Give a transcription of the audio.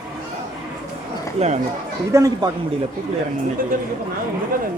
இல்லை, அந்த இது அன்னைக்கு பார்க்க முடியல, பூக்குழி இறங்க அன்னைக்கு.